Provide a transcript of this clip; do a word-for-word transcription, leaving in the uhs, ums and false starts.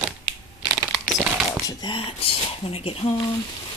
So I'll alter that when I get home.